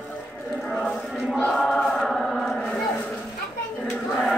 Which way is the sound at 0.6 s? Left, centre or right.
Centre.